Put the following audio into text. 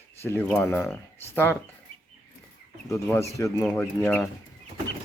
Селівана Старт до 21 дня.